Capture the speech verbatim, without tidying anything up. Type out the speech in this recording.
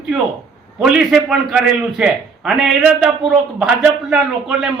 પોલીસે પણ કરેલું છે અને ઈરાદાપૂર્વક ભાજપના લોકોને.